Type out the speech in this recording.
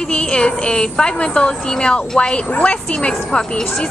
Ivy is a 5-month-old female white Westie mixed puppy. She's